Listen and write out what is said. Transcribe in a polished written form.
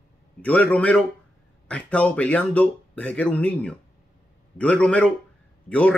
Yoel Romero ha estado peleando desde que era un niño. Yoel Romero, yo